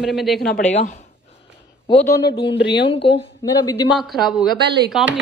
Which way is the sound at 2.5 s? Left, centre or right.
Left.